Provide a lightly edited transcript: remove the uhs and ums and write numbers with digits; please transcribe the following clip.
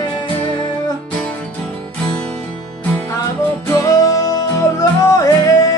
あの頃へ。